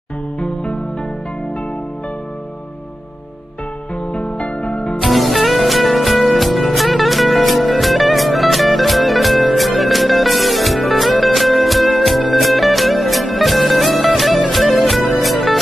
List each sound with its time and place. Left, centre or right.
4.0 s music: left
5.0 s music: centre